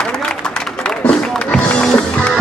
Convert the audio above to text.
Here we go.